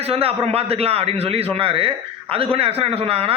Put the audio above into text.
வந்து அப்புறம் பார்த்துக்கலாம் அப்படின்னு சொல்லி சொன்னார். அதுக்கு ஒன்று அர்ச்சனா என்ன சொன்னாங்கன்னா,